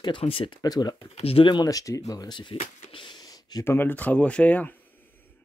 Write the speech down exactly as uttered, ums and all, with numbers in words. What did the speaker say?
quatre-vingt-dix-sept. Ah, voilà. Je devais m'en acheter. Bah voilà, c'est fait. J'ai pas mal de travaux à faire.